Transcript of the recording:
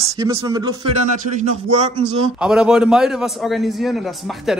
Hier müssen wir mit Luftfiltern natürlich noch worken so. Aber da wollte Malte was organisieren und das macht er.